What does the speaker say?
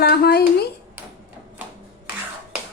হয়নি।